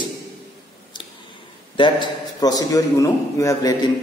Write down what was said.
That procedure you know, you have read in